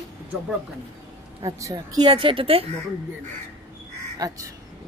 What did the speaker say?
জব্বর আফগানি। আচ্ছা, কি আছে এটাতে? মটন বিরিয়ানি আছে। আচ্ছা।